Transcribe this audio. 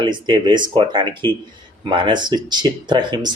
ఇస్తే వేసుకోవటానికి మనసు చిత్రహింస.